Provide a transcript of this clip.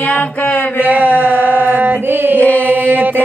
ब्याह दिए।